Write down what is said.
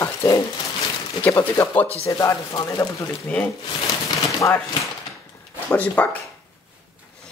Wacht, hè. Ik heb natuurlijk al potjes, hè, daar niet van, hè. Dat bedoel ik niet, hè. Maar, waar is je bak?